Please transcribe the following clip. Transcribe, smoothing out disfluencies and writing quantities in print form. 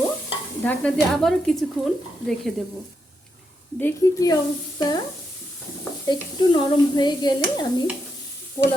ঢাকনা দিয়ে আবারও কিছুক্ষণ রেখে দেব। দেখি কি অবস্থা। একটু নরম হয়ে গেলে আমি পোলাও।